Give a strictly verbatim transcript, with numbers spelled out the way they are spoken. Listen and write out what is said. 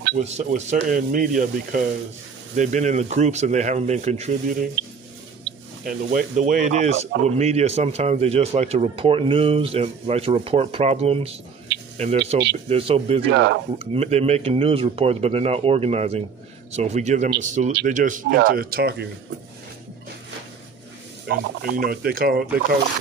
With with certain media because they've been in the groups and they haven't been contributing. And the way the way it is with media, sometimes they just like to report news and like to report problems, and they're so they're so busy. Yeah. They're making news reports, but they're not organizing. So if we give them a solution, they're just Yeah. into talking. And, and you know they call they call.